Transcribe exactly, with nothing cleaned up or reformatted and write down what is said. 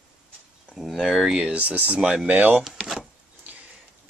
And there he is. This is my male.